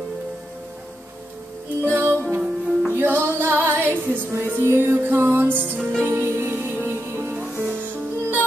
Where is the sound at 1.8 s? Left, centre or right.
Right.